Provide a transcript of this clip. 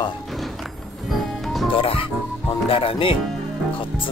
どら、ほんだらね、こっつ。